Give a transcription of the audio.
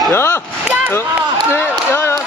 Ja! Ja, ja, ja.